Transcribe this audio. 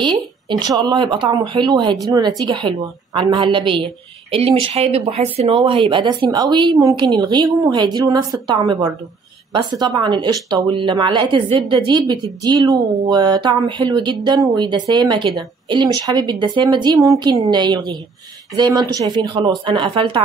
ان شاء الله هيبقى طعمه حلو وهيديله نتيجة حلوة على المهلبيه. اللي مش حابب وحاسس ان هو هيبقى دسم قوي ممكن يلغيهم وهيديله نفس الطعم برضو، بس طبعا القشطه والمعلقه الزبدة دي بتديله طعم حلو جدا ودسامه كده. اللي مش حابب الدسامه دي ممكن يلغيها. زي ما أنتم شايفين خلاص أنا قفلت.